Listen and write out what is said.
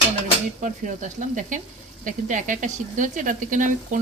15 minute পর ফেরত আসলাম। দেখেন এটা কিন্তু একা একা সিদ্ধ হচ্ছে, এটাতে কিন্তু আমি কোনো